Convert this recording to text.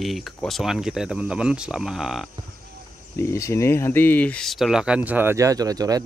Kekosongan kita ya teman-teman selama di sini. Nanti silakan saja coret-coret.